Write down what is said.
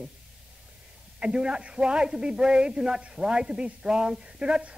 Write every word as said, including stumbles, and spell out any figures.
And do not try to be brave. Do not try to be strong. Do not